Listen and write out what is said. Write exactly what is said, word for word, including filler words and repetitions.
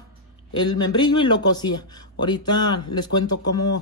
el membrillo y lo cocía. Ahorita les cuento cómo.